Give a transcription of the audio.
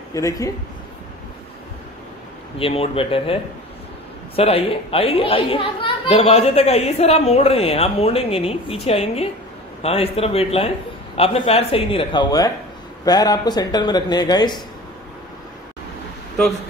ये देखिए, ये मोड बेटर है। सर आइए आइए आइए, दरवाजे तक आइए सर। आप मोड़ रहे हैं, आप मोड़ेंगे नहीं, पीछे आएंगे। हाँ, इस तरफ वेट लाएं। आपने पैर सही नहीं रखा हुआ है, पैर आपको सेंटर में रखने हैं गाइस। तो।